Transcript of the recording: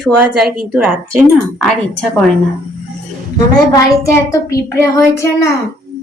শোয়া যায়, কিন্তু রাত্রে না আর ইচ্ছা করে না। আমাদের বাড়িতে এত পিঁপড়ে হয়েছে না।